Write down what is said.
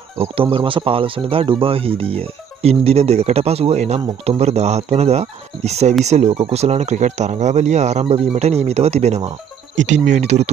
October මස 15 වනදා ඩුබායිහිදීය. ඉන් දින දෙකකට පසුව එනම් ඔක්තෝබර් 17 වනදා 20.20 ලෝක කුසලාන ක්‍රිකට් තරඟාවලිය ආරම්භ වීමට නියමිතව තිබෙනවා. ඉතින් මෙවැනි තොරතුරු.